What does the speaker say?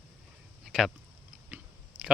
นะครับ